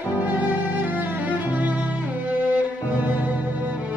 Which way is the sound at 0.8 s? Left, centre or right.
Right.